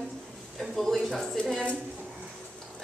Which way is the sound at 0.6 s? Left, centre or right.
Centre.